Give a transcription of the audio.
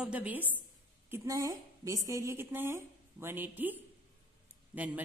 Of the base कितना है, base का एरिया कितना है 180, then.